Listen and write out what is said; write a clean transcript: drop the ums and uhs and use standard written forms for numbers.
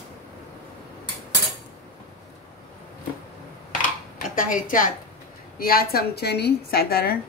आता ह्याच्यात या चमच्यानी साधारण.